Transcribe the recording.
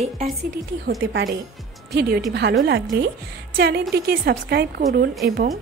Acidity হতে পারে। ভিডিওটি ভালো লাগলে চ্যানেলটিকে সাবস্ক্রাইব করুন এবং